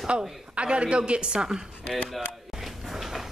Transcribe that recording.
Oh, I gotta go get something. And.